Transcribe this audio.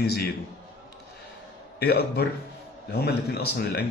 Zero. إيه أكبر؟ لو هما الاتنين أصلا ال angle.